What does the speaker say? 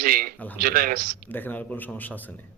জি, ঝুলে গেছে। দেখেন আর কোনো সমস্যা আছে না?